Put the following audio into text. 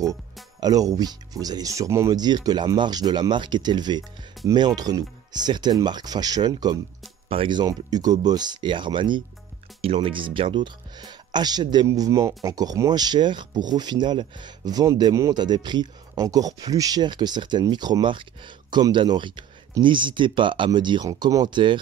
Alors oui, vous allez sûrement me dire que la marge de la marque est élevée, mais entre nous, certaines marques fashion comme par exemple Hugo Boss et Armani, il en existe bien d'autres, achètent des mouvements encore moins chers pour au final vendre des montres à des prix encore plus chers que certaines micro-marques comme Dan Henry. N'hésitez pas à me dire en commentaire.